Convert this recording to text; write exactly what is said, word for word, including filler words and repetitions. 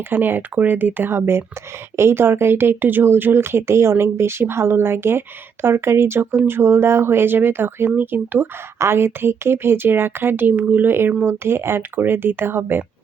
এখানে অ্যাড করে দিতে হবে। এই তরকারিটা একটু ঝোল ঝোল খেতেই অনেক বেশি ভালো লাগে। তরকারি যখন ঝোল দেওয়া হয়ে যাবে তখনই কিন্তু আগে থেকে ভেজে রাখা ডিমগুলো এর মধ্যে অ্যাড করে দিতে হবে।